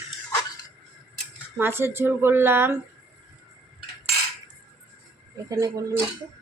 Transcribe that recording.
মাছের ঝোল করলাম, এখানে করলাম একটু।